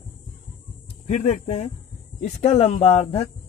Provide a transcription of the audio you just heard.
फिर देखते हैं इसका लंबार्धक।